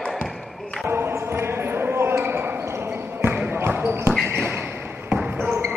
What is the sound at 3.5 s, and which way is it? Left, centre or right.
Basketball bounce, right.